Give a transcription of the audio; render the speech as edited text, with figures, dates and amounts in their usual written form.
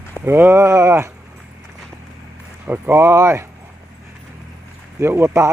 เออ ค่อยๆ เดี๋ยวอัวตาย